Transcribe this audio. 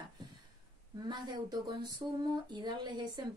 Más de autoconsumo y darles ese